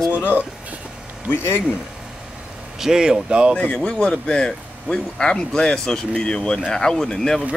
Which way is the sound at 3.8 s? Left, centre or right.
Left.